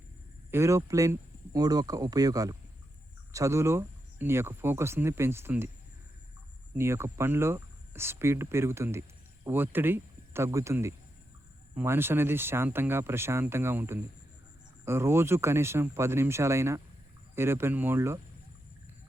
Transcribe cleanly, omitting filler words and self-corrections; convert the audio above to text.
Aeroplane mode యొక్క ఉపయోగాలు: చదువులో నీ యొక్క ఫోకస్ని పెంచుతుంది, నీ యొక్క పనిలో స్పీడ్ పెరుగుతుంది, ఒత్తిడి తగ్గుతుంది, మనసు అనేది శాంతంగా ప్రశాంతంగా ఉంటుంది. రోజు కనీసం 10 నిమిషాలైనా ఏరోప్లేన్ మోడ్లో.